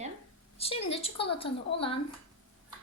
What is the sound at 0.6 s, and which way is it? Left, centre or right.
A woman's voice, centre.